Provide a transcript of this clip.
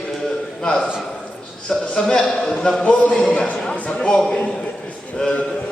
Назві. Саме наповнення.